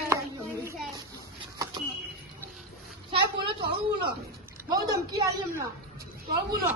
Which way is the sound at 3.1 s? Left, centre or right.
Centre.